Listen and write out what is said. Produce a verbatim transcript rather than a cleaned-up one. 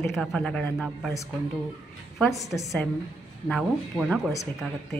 ಕಲಿಕಾ ಫಲಗಳನ್ನು ಬಳಸ್ಕೊಂಡು ಫಸ್ಟ್ ಸೆಮ್ ನಾವು ಪೂರ್ಣಗೊಳಿಸಬೇಕಾಗತ್ತೆ.